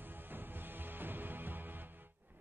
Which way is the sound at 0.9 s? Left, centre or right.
Right.